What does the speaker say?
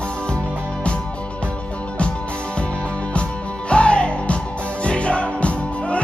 Hey, teacher.